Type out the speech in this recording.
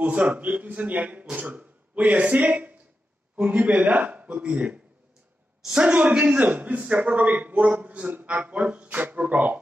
पोषण, न्यूट्रिशन यानी पोषण, कोई ऐसे फंगी पैदा होती है। Such organism with saprotrophic mode of nutrition are called saprotroph.